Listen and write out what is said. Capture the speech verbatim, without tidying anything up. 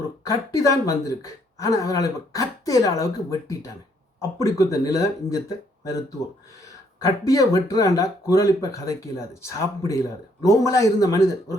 ஒரு கட்டி தான் வந்திருக்கு. ஆனால் அவரால் இப்போ கத்தையில அளவுக்கு வெட்டிட்டாங்க. அப்படி கொத்த நிலை தான் இங்கத்த மருத்துவம். கட்டியை வெட்டுறாண்டா குரல் இப்போ கதைக்க இயலாது, சாப்பிட இயலாது. நார்மலாக இருந்த மனிதன் ஒரு.